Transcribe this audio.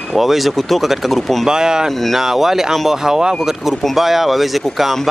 Waweze kutoka katika grupu mbaya, na wale ambao hawako katika grupu mbaya waweze kukaa.